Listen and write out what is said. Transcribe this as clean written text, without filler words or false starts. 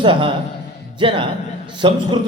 ಸಹ ಜನ ಸಂಸ್ಕೃತ.